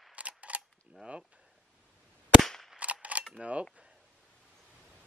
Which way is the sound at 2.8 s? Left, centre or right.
Right.